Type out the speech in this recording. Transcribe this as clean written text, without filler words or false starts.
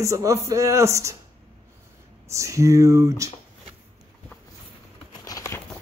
Of a fist. It's huge.